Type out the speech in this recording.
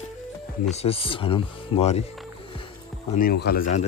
Mrs भनौँ बुहारी। अनि उकालो जाँदै।